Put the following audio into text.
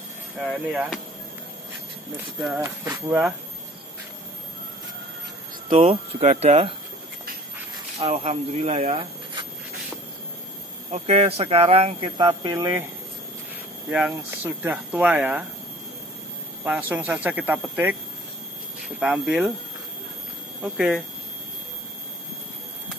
Nah, ini ya. Ini sudah berbuah. Itu juga ada. Alhamdulillah ya. Oke, sekarang kita pilih yang sudah tua ya. Langsung saja kita petik, kita ambil. Oke.